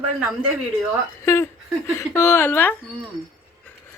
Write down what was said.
ನಮ್ದೇ ವಿಡಿಯೋ. ಹ್ಞೂ ಅಲ್ವಾ? ಹ್ಮ್.